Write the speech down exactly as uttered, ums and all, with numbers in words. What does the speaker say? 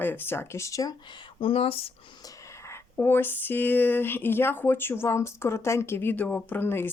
Всяке ще у нас. Ось, і я хочу вам коротеньке відео про них.